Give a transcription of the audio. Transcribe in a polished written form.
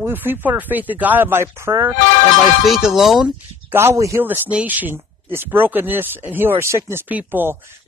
If we put our faith in God by prayer and by faith alone, God will heal this nation, this brokenness, and heal our sickness people.